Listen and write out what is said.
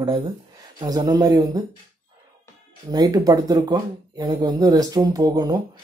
கூடாது. நான் சொன்ன மாதிரி வந்து நைட்டு படுத்திருக்கோம், எனக்கு வந்து ரெஸ்ட் ரூம் போகணும்.